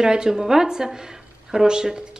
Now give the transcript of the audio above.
Умываться. Хорошие такие.